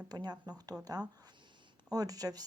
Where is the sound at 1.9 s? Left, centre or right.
Right.